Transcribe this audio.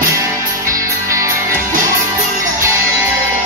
(no speech)